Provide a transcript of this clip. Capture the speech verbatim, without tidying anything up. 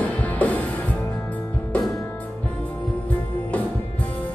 (no speech)